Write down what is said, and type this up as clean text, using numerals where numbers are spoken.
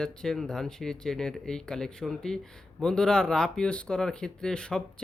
যাচ্ছেন ধানসিঁড়ি চেনের এই কালেকশনটি। বন্ধুরা, রাফ ইউজ করার ক্ষেত্রে সবচেয়ে